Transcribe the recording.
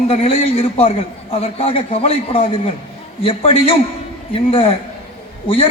அந்த நிலையில் இருப்பார்கள். அதற்காக கவலைப்படாதீர்கள். எப்படியும் இந்த உயர்.